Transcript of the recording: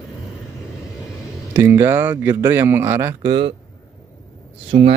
Tinggal girder yang mengarah ke sungai.